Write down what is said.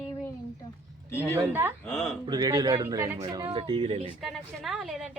TV ఉందా? ఇప్పుడు రేడియోలో ఉంది మేడం, అంతా టీవీలో. డిష్ కనెక్షనా లేదంటే?